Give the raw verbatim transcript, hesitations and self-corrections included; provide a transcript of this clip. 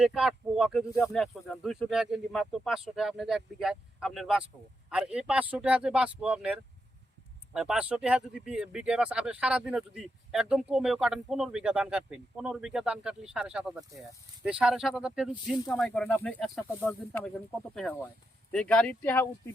কাটবো ওকে যদি আপনি একশো দেন, দুইশো টাকা কিনলে মাত্র পাঁচশো টাকা আপনার এক বিঘায় আপনার বাঁচবো। আর এই পাঁচশো টাকা যে বাঁচবো আপনার, পাঁচশো টাকা যদি বিঘায় বাঁচ, আপনি সারাদিনে যদি একদম কমেও কাটেন পনেরো বিঘা ধান কাটবেন, পনেরো বিঘা ধান কাটলে সাড়ে সাত হাজার টাকা। এই সাড়ে সাত হাজার টাকা যদি দিন কামাই করেন আপনি, এক সপ্তাহ দশ দিন কামাই করেন, কত টাকা হয়? এই গাড়ির টাকা উঠতি।